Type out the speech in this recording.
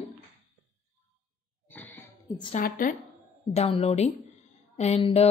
It started downloading, and